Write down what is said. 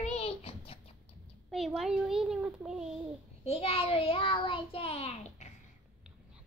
Wait, why are you eating with me? You guys are always there.